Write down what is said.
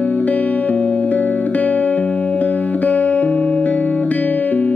(no speech)